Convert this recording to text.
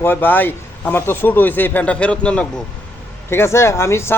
কয় ভাই আমার তো ছোট হয়েছে, এই ফ্যানটা ফেরত নেওয়া লাগবো, ঠিক আছে। আমি।